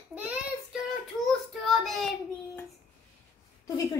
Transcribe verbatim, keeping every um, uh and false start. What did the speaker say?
There's two strawberries. तू.